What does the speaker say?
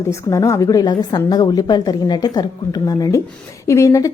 తీసుకున్నాను. అవి కూడా ఇలాగే సన్నగా ఉల్లిపాయలు తరిగినట్టే తరుక్కుంటున్నానండి. ఇవి ఏంటంటే